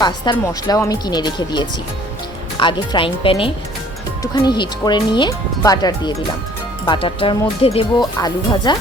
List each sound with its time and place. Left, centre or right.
0.0 s speech: centre